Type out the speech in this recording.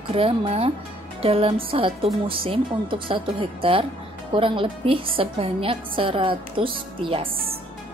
Grama dalam satu musim untuk 1 hektar kurang lebih sebanyak 100 pias.